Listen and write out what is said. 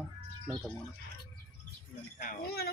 នៅតែមក។ ខ្ញុំហៅ។